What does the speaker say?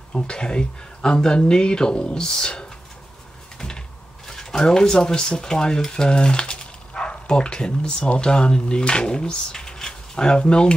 Okay, and then needles. I always have a supply of Bodkins or darning needles. I have mill